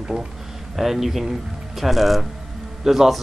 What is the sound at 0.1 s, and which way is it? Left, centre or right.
Speech, right.